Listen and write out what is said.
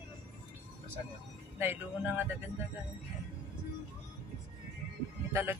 Saan yun? Nailuna nga dagan-dagan. Talaga.